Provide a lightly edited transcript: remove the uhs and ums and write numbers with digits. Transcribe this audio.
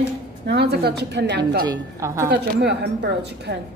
然后这个 chicken 两个，这个全部有 hamburger chicken。